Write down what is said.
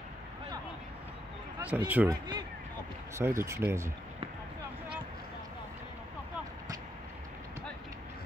사이드 출. 사이드 출해야지.